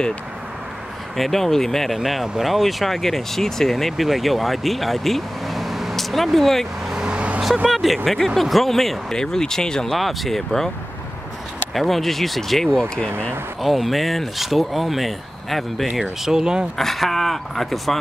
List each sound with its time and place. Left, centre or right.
1.1 s speech: centre
6.9 s vehicle: centre
7.2 s vehicle: right
7.6 s speech: centre
9.9 s speech: centre
11.7 s speech: centre
13.6 s speech: centre
16.0 s speech: centre
16.7 s speech: centre